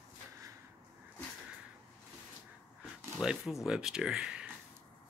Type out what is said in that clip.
Life of Webster.